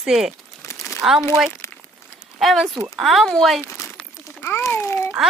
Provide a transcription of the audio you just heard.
છે. આમ હોય એ વંશુ, આમ હોય.